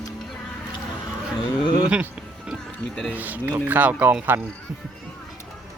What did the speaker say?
มีแต่ได้ กับข้าวกองพัน